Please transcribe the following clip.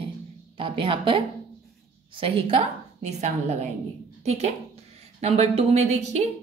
तो आप यहाँ पर सही का निशान लगाएंगे। ठीक है, नंबर 2 में देखिए।